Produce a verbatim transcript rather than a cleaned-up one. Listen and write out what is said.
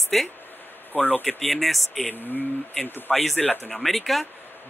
Con lo que tienes en, en tu país de Latinoamérica.